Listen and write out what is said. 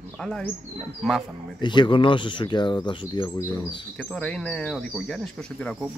Αλλά μάθαμε. Είχε γνώσεις ο Κερατάς ο Διακογιάννης. Και τώρα είναι ο Διακογιάννης και ο Σωτηρακόπουλος.